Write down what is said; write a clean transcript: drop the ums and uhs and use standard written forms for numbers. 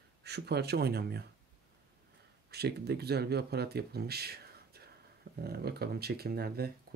Şu parça oynamıyor. Bu şekilde güzel bir aparat yapılmış. Bakalım çekimlerde.